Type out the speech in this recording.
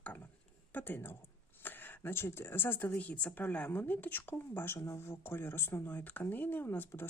Потайного. Значить, заздалегідь заправляємо ниточку, бажано в колір основної тканини. У нас буде.